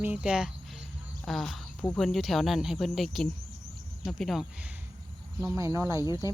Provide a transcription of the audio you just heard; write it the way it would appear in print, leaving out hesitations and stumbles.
มีแต่ ผู้เพิ่นอยู่แถวนั้นให้เพิ่นได้กิน เนาะพี่น้อง หน่อไม้หน่อไหลอยู่ใน